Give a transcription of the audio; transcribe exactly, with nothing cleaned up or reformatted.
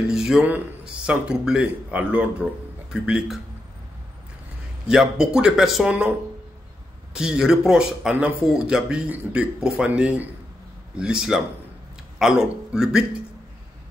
Religion sans troubler à l'ordre public. Il y a beaucoup de personnes qui reprochent à Nanfo Diaby de profaner l'islam. Alors, le but